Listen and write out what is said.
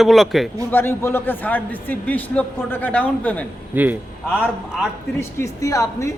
উপলক্ষে। কুরবানি উপলক্ষে ছাড় দিচ্ছি 20 লক্ষ টাকা ডাউন পেমেন্ট। আর 38 কিস্তি আপনি।